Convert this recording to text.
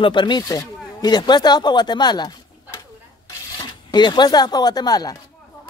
Lo permite. Y después te vas para Guatemala. Y después te vas para Guatemala.